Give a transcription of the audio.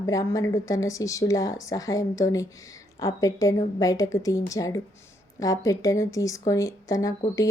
బ్రాహ్మణుడు తన శిష్యుల సహాయంతోనే ఆ పెట్టెను బయటకు తీయించాడు. ఆ పెట్టెను తీసుకొని తన.